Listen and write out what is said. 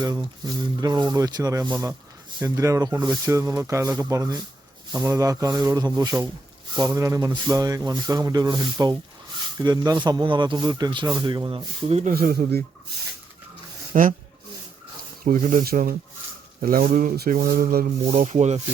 എന്തിനാ ഇവിടെ കൊണ്ട് വെച്ചെന്ന് അറിയാൻ പറഞ്ഞാൽ, എന്തിനാ ഇവിടെ കൊണ്ട് വെച്ചതെന്നുള്ള കാര്യങ്ങളൊക്കെ പറഞ്ഞ് നമ്മളിതാക്കുകയാണെങ്കിൽ ഒരുപാട് സന്തോഷമാവും. പറഞ്ഞിട്ടാണെങ്കിൽ മനസ്സിലാക്കാൻ പറ്റിയ ഒരുപാട് ഹെൽപ്പാവും. ഇതെന്താണ് സംഭവം എന്ന് അറിയാത്തതുകൊണ്ട് ടെൻഷനാണ് ശരിക്കും പറഞ്ഞാൽ. ശ്രുതിക്ക് ടെൻഷൻ, ശ്രുതി ശ്രുതിക്കും ടെൻഷനാണ്. എല്ലാം കൂടി ശരിക്കും പറഞ്ഞാൽ എന്തായാലും മൂഡ് ഓഫ് പോലെ.